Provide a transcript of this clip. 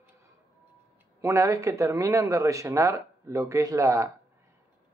Una vez que terminan de rellenar lo que es la